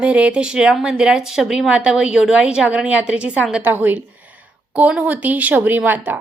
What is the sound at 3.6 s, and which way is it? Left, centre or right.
A woman's voice, right.